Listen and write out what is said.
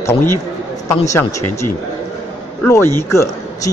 统一方向前进。若一个机。